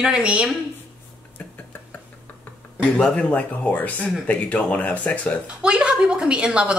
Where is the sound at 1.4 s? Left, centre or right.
Left.